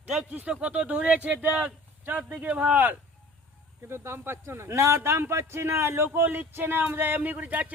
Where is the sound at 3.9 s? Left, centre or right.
Right.